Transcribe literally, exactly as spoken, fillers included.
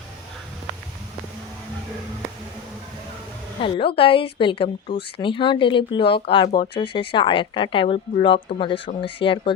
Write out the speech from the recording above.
Hello guys, welcome to Sneha daily blog. আর বছর শেষে আর একটা ট্রাভেল ব্লগ তোমাদের সঙ্গে শেয়ার।